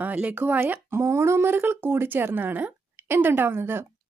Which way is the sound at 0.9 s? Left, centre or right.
Right.